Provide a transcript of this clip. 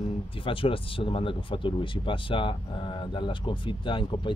Ti faccio la stessa domanda che ho fatto lui, si passa dalla sconfitta in Coppa